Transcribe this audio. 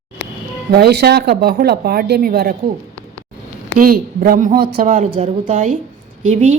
వైశాఖ బహుళ పాడ్యమి వరకు ఈ బ్రహ్మోత్సవాలు జరుగుతాయి. ఇవి.